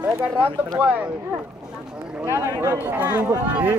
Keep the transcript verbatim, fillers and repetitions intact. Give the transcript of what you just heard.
Ve agarrando, pues.